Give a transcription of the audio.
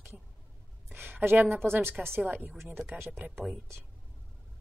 A žiadna pozemská sila ich už nedokáže prepojiť.